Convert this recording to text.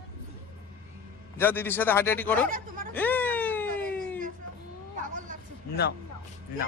যাও দিদির সাথে হাঁটাহাঁটি করো। না না।